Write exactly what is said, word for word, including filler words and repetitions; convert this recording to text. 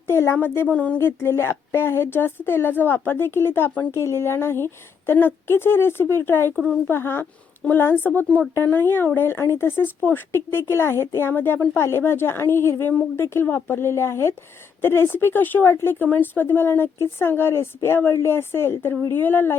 तेलामध्ये बनवून घेतलेले आप्पे आहेत. जास्त तेलाचा वापर देखील इथं आपण केलेला नाही. तर नक्कीच ही रेसिपी ट्राय करून पहा, मुलांसोबत मोठ्यांनाही आवडेल आणि तसेच पौष्टिक देखील आहेत. यामध्ये आपण पालेभाज्या आणि हिरवे मूग देखील वापरलेले आहेत. तर रेसिपी कशी वाटली कमेंट्समध्ये मला नक्कीच सांगा. रेसिपी आवडली असेल तर व्हिडिओला लाईक.